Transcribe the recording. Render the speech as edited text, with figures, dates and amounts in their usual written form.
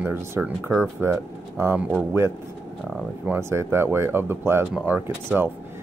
There's a certain kerf that, or width, if you want to say it that way, of the plasma arc itself.